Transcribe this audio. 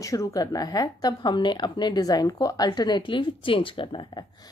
शुरू करना है तब हमने अपने डिज़ाइन को अल्टरनेटली चेंज करना है।